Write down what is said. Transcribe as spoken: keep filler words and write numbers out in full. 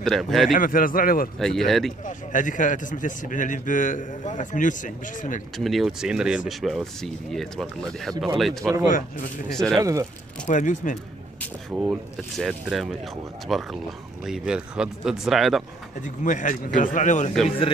دراهم. هذه ما فيها لا زرع لا والو. هي هذه هذيك تسميتها السبعين اللي ب ثمانية وتسعين باش حسبنا لي ثمانية وتسعين ريال باش باعوا السيد. تبارك الله، هذه حبه غليظ تبارك الله. السلام أخويا مية وثمانين. فول تسعة دراهم الاخوان تبارك الله، الله يبارك. هاد الزرع هذا هذيك قميحه، هذيك ما فيها زرع لا والو.